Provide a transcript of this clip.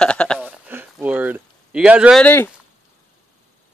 Word. You guys ready?